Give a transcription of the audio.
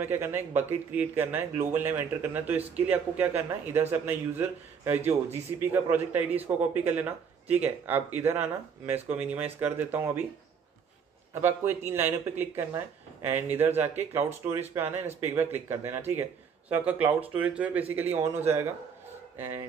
क्या करना है, एक बकेट क्रिएट करना है, global name enter करना है। तो इसके लिए आपको क्या करना है, इधर से अपना यूजर जो GCP का प्रोजेक्ट ID इसको कॉपी कर लेना, ठीक है। आप इधर आना, मैं इसको मिनिमाइज कर देता हूँ अभी। अब आपको ये तीन लाइनों पे क्लिक करना है एंड इधर जाके क्लाउड स्टोरेज पे आना है, इस पर एक बार क्लिक कर देना, ठीक है। सो आपका क्लाउड स्टोरेज जो है बेसिकली ऑन हो जाएगा। एंड